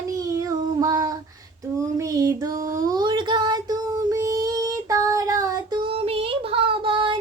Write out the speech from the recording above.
উমা, তুমি দুর্গা তুমি তারা তুমি ভবানী।